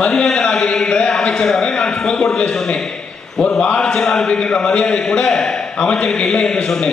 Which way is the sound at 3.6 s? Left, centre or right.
Left.